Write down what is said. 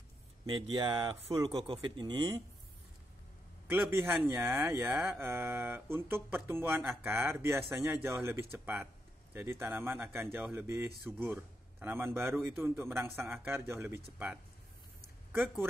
Media full cocopeat ini kelebihannya ya, untuk pertumbuhan akar biasanya jauh lebih cepat. Jadi tanaman akan jauh lebih subur. Tanaman baru itu untuk merangsang akar jauh lebih cepat.